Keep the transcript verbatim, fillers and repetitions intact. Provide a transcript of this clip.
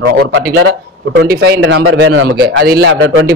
ஒரு particular twenty ஃபைவ்ன்ற number வேணும் நமக்கு, அது இல்லை அப்படின்னா டுவெண்ட்டி.